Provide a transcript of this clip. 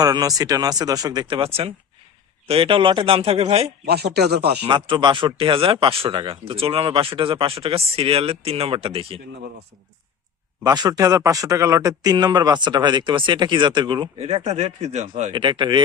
ছড়ানো ছিটানো আছে, দর্শক দেখতে পাচ্ছেন। তো এটাও লটের দাম থাকবে ভাই 62,500। মাত্র 62,500 টাকা। তো চলুন আমরা 62,500 টাকা সিরিয়ালের 3 নম্বরটা দেখি। 3 নম্বর বাচ্চা। 62,500 টাকা লটের 3 নম্বর বাচ্চাটা ভাই দেখতে পাচ্ছি, এটা কি জাতের গরু? এটা একটা রেড ফ্রিজিয়ান ভাই। এটা একটা।